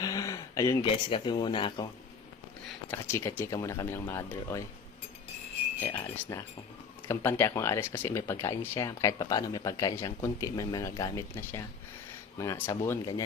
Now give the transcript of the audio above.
Ayun guys, kape muna ako. Tsaka chika-chika muna kami ng mother, oy. Kaya aalis na ako. Kampante akong aalis kasi may pagkain siya. Kahit papaano may pagkain siyang kunti, may mga gamit na siya. Mga sabon, ganyan.